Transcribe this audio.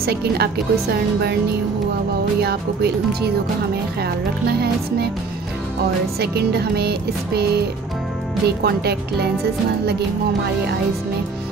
Second, आपके कोई sunburn नहीं हुआ हुआ हो या आपको कोई उन चीज़ों का हमें ख्याल रखना है इसमें। और सेकंड, हमें इस पर कॉन्टैक्ट लेंसेज ना लगे हों हमारे आइज़ में।